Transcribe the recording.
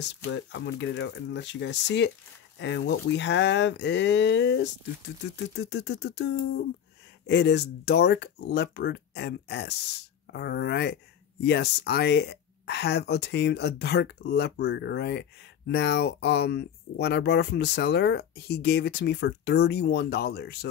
But I'm gonna get it out and let you guys see it. And what we have is it is Dark Leopard MS. All right. Yes, I have obtained a Dark Leopard. Right now, when I brought it from the seller, he gave it to me for $31. So